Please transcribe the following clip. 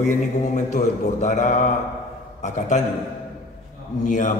Vi en ningún momento desbordar a Cataño, ni a